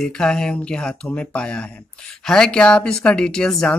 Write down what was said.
देखा है, उनके हाथों में पाया है। क्या आप इसका डिटेल्स जान।